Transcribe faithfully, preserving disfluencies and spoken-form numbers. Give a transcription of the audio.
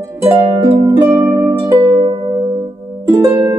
(no speech)